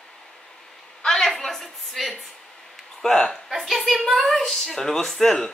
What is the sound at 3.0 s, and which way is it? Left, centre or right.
Speech, centre.